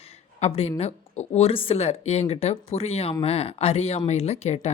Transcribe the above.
அப்படின்னு ஒரு சிலர் என்கிட்ட புரியாமல் அறியாமையில் கேட்டாங்க.